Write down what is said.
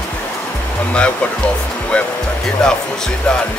Nwanne anyị kwadola ọfụma wee pụta ka ịda afụ ụzọ ịda anụ.